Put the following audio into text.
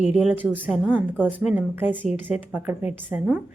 వీడియోలో చూశాను, అందుకోసమే నిమ్మకాయ సీడ్స్ అయితే పక్కన పెట్టాను.